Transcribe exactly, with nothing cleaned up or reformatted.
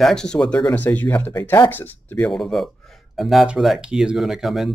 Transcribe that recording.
Taxes. So what they're gonna say is you have to pay taxes to be able to vote. And that's where that key is gonna come in.